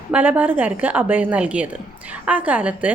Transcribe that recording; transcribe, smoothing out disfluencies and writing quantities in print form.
മലബാറുകാർക്ക് അഭയം നൽകിയത്. ആ കാലത്ത്.